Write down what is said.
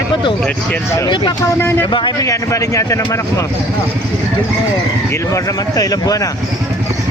Pa to. Red Kelso. Hindi pa paunahan. Eh ba kaibigan, ano ba rin yata ng manok mo? Gilmore. Gilmore naman to, ilang buwan na?